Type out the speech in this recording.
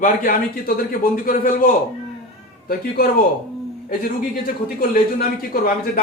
এবার কি আমি কি তোদেরকে বন্দি করে ফেলবো? তাই কি করব? এই যে রুগীকে যে ক্ষতি করলে, এই জন্য আমি কি করবো? আমি যে